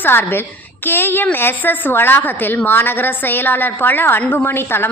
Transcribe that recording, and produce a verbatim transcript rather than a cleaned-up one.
சார்பில் K M S S வளாகத்தில் மாநகர செயலாளர் பழ அன்புமணி தலைமையில்.